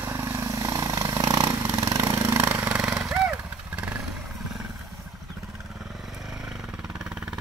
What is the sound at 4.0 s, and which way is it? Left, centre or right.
Vehicle, centre.